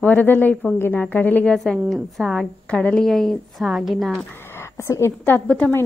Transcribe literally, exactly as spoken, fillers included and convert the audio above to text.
వరదలై పొంగిన, కడలిగా సా కడలి అయి సాగిన, అసలు ఎంత అద్భుతమైన.